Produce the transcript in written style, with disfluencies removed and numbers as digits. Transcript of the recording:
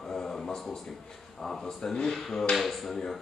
московским. А об остальных сыновьях.